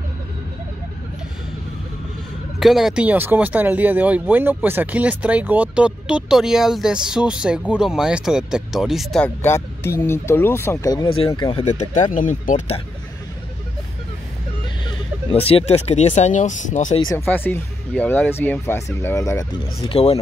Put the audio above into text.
¿Qué onda, gatiños? ¿Cómo están el día de hoy? Bueno, pues aquí les traigo otro tutorial de su seguro maestro detectorista Gatiñito Luz. Aunque algunos digan que no sé detectar, no me importa. Lo cierto es que 10 años no se dicen fácil y hablar es bien fácil, la verdad, gatiños. Así que bueno.